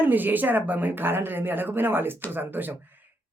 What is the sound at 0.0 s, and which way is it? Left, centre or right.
Speech, right.